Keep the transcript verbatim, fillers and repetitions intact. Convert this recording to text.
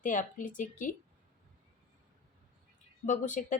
आपली चिक्की. बघू शकता.